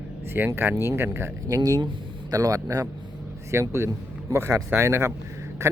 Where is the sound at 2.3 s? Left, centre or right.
Right.